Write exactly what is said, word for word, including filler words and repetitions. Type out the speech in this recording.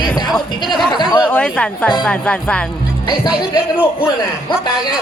สาวติดกันนะครับ โอ้ยโอ้ยสั่นสั่นสั่นสั่นสั่น ไอ้ใส่ไม่เป็นลูกกูน่ะนะมาตายไง